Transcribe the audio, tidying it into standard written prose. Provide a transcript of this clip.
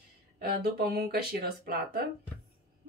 După muncă și răsplată.